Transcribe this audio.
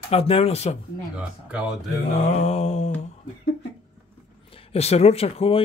A dnevna soba? Da, Dnevna soba. Kao dnevna. Jao. Jel se ručak kuvao?